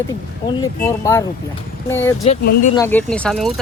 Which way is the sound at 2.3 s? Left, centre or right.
Centre.